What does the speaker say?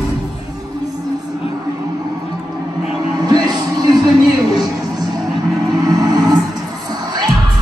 This is the new.